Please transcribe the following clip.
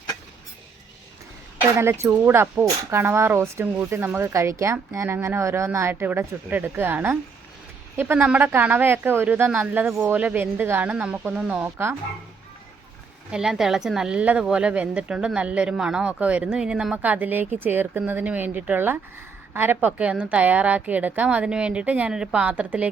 ഇപ്പോൾ നല്ല ചൂടപ്പവും കണവ റോസ്റ്റും കൂട്ടി നമുക്ക് കഴിക്കാം. ഞാനങ്ങനെ ഓരോന്നായിട്ട് ഇവിടെ ചുട്ടെടുക്കുകയാണ്. ഇപ്പം നമ്മുടെ കണവയൊക്കെ ഒരുവിധം നല്ലതുപോലെ വെന്ത് കാണും. നമുക്കൊന്ന് നോക്കാം. എല്ലാം തിളച്ച് നല്ലതുപോലെ വെന്തിട്ടുണ്ട്. നല്ലൊരു മണമൊക്കെ വരുന്നു. ഇനി നമുക്ക് അതിലേക്ക് ചേർക്കുന്നതിന് വേണ്ടിയിട്ടുള്ള അരപ്പൊക്കെ ഒന്ന് തയ്യാറാക്കി എടുക്കാം. അതിന് വേണ്ടിയിട്ട് ഞാനൊരു പാത്രത്തിലേക്ക്